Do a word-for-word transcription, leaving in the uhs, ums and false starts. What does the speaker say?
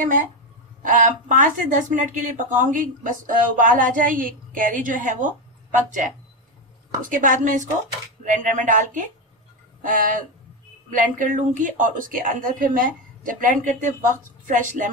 मैं पाँच से दस मिनट के लिए पकाऊंगी, बस उबाल आ जाए, ये कैरी जो है वो पक जाए। उसके बाद मैं इसको ग्राइंडर में डाल के ब्लेंड कर लूँगी और उसके अंदर फिर मैं जब ब्लेंड करते वक्त फ्रेश लेमन।